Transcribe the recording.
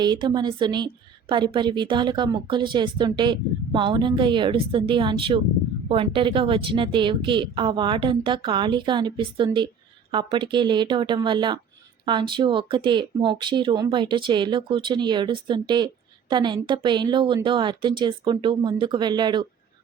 లేత మనసుని పరిపరి విధాలుగా ముక్కలు చేస్తుంటే మౌనంగా ఏడుస్తుంది అంశు. ఒంటరిగా వచ్చిన దేవ్కి ఆ వార్డంతా ఖాళీగా అనిపిస్తుంది. అప్పటికే లేట్ అవటం వల్ల అంశు ఒక్కతే మోక్షి రూమ్ బయట చైర్లో కూర్చుని ఏడుస్తుంటే తనెంత పెయిన్లో ఉందో అర్థం చేసుకుంటూ ముందుకు వెళ్ళాడు.